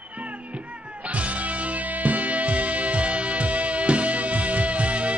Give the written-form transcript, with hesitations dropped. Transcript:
(no speech)